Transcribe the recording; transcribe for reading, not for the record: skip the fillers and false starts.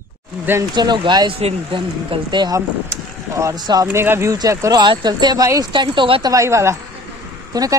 Then चलो guys फिर then निकलते हैं हम। और सामने का व्यू चेक करो, आज चलते हैं भाई, स्टंट होगा तबाही वाला। तूने कर।